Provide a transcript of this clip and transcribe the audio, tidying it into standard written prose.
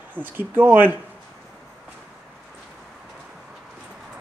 Let's keep going.